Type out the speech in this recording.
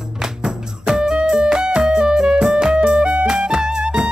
(no speech)